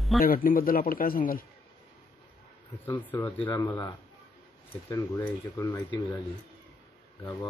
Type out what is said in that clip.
या घटनेबद्दल आपण काय सांगाल? प्रथम सुरुवातीला मला चेतन घुडे यांच्याकडून माहिती मिळाली. गावा.